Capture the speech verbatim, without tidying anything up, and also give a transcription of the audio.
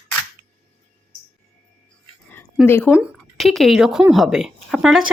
দেখুন, ঠিক এই রকম হবে। আপনারা।